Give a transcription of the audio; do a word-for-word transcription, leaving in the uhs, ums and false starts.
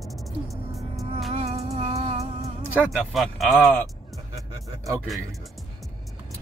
Shut the fuck up. Okay.